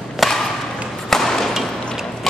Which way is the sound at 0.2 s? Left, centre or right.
Centre.